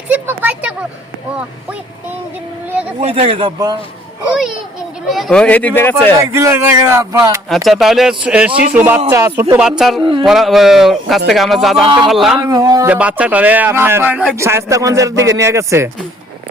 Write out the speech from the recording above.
বাচ্চাগুলো ও ওই ইঞ্জিন লুয়ে গেছে। ওই জায়গায় যাব্বা। ওই ইঞ্জিন লুয়ে গেছে। ও এদিক দিয়ে গেছে। আচ্ছা, তাহলে শিশু বাচ্চা, ছোট বাচ্চার কাছ থেকে আমরা যা জানতে পারলাম যে বাচ্চাটারে আপনার শায়েস্তাগঞ্জের দিকে নিয়ে গেছে।